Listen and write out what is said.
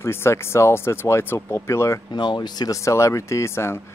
Sex sells, that's why it's so popular. You know, you see the celebrities and